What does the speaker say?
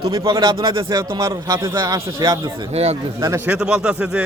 তুমি পকেটে হাত দিতেছে, তোমার হাতে যা আসছে সে হাত দিছে। হ্যাঁ, হাত দিছে। তাহলে সে তো বলতেছে যে।